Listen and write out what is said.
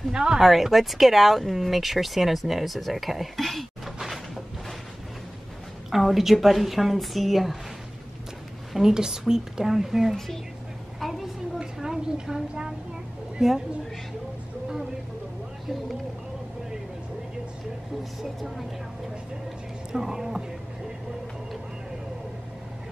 All right, let's get out and make sure Santa's nose is okay. Oh, did your buddy come and see ya? I need to sweep down here. See, every single time he comes down here, Yeah. he sits on the couch with me. Oh.